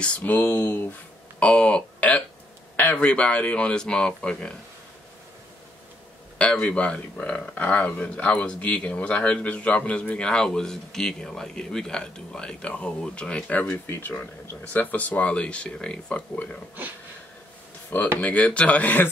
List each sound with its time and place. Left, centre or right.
0.0 s speech: left
2.7 s a sound: left
3.1 s speech: centre
6.3 s speech: centre
13.8 s speech: left; by 16.6 s centre
17.8 s speech: left